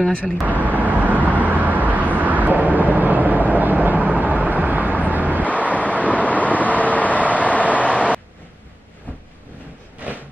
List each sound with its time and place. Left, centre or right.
0.5 s vehicle: right
5.5 s vehicle: left